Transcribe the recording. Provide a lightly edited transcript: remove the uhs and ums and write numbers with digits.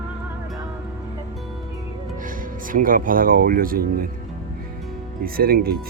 산과 바다가 어울려져 있는 이 세렝게티.